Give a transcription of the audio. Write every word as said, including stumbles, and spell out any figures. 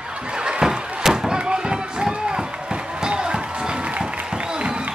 Vai, Mariana, chora!